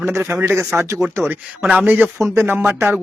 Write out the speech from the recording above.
আপনাদের ফ্যামিলিটাকে সাহায্য করতে পারি। মানে আপনি যে ফোনপে নাম্বারটা আর